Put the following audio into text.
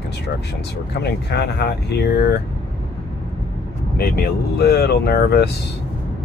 Construction. So we're coming in kind of hot here. Made me a little nervous.